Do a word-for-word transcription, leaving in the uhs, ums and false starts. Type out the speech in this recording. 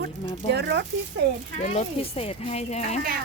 มาบอก เดี๋ยวรถพิเศษให้ เดี๋ยวลดพิเศษให้ใช่ไหม